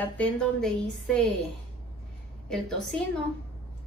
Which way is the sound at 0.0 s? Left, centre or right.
Centre.